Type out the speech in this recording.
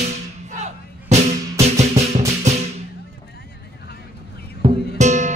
(no speech)